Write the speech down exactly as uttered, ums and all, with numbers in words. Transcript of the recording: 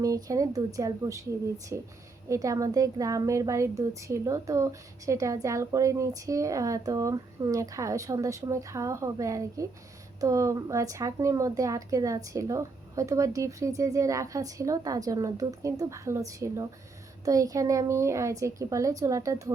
এখানে দুধ জাল বসিয়ে দিচ্ছি। এটা আমাদের গ্রামের বাড়ির দুধ ছিল, তো সেটা জাল করে নিচ্ছি। তো সন্ধ্যার সময় খাওয়া হবে আর কি। তো ছাঁকনির মধ্যে আটকে যাচ্ছিল, হয়তো বা ডিপ ফ্রিজে যে রাখা ছিল তার জন্য। দুধ কিন্তু ভালো ছিল। তো এখানে আমি যে কি বলে চুলাটা।